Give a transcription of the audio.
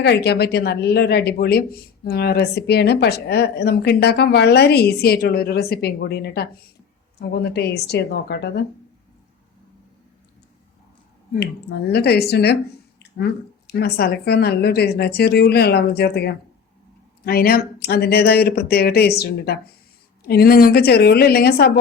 കഴിക്കാൻ പറ്റിയ നല്ലൊരു അടിപൊളി റെസിപ്പിയാണ്. പക്ഷേ നമുക്ക് ഉണ്ടാക്കാൻ വളരെ ഈസി ആയിട്ടുള്ളൊരു റെസിപ്പിയും കൂടിയാണ് കേട്ടോ. നമുക്കൊന്ന് ടേസ്റ്റ് ചെയ്ത് നോക്കാം കേട്ടോ. അത് നല്ല ടേസ്റ്റ് ഉണ്ട്. മസാലയൊക്കെ നല്ല ടേസ്റ്റ് ഉണ്ട്. ചെറിയ ഉള്ളിയാണ് നമ്മൾ ചേർത്തിക്കണം, അതിന് അതിന്റേതായ ഒരു പ്രത്യേക ടേസ്റ്റ് ഉണ്ട് കേട്ടോ. ഇനി നിങ്ങൾക്ക് ചെറിയ ഉള്ളി ഇല്ലെങ്കിൽ സബോള.